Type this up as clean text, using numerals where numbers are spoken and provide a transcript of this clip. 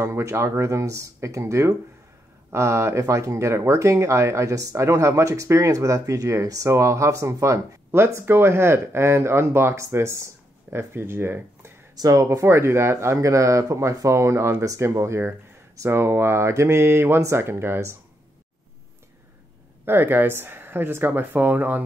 On which algorithms it can do. If I can get it working. I don't have much experience with FPGA, so I'll have some fun. Let's go ahead and unbox this FPGA. So before I do that, I'm gonna put my phone on this gimbal here. So give me 1 second, guys. All right, guys, I just got my phone on